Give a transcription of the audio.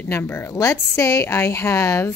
Number. Let's say I have